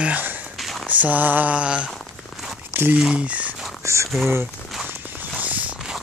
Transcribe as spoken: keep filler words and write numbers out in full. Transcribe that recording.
Ça glisse.